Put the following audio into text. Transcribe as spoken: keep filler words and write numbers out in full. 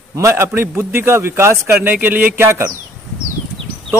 मैं अपनी बुद्धि का विकास करने के लिए क्या करूं? तो।